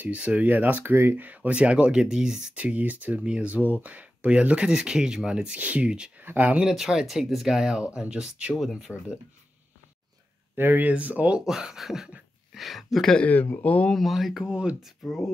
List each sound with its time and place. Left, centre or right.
0.1 s speech: right
0.5 s speech: right; by 2.5 s centre
2.5 s speech: right
5.6 s speech: right
6.2 s speech: right
6.7 s speech: centre
7.8 s speech: right
8.5 s speech: centre
10.5 s speech: right
10.9 s speech: right
11.4 s speech: centre
13.2 s speech: left
13.9 s speech: centre
15.0 s speech: centre